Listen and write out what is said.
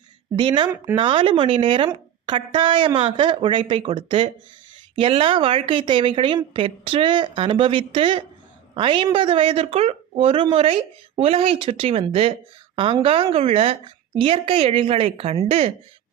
தினம் 4 மணி நேரம் கட்டாயமாக உழைப்பை கொடுத்து எல்லா வாழ்க்கை தேவைகளையும் பெற்று அனுபவித்து 50 வயதிற்குள் ஒரு முறை உலகை சுற்றி வந்து ஆங்காங்குள்ள இயற்கை எழில்களை கண்டு.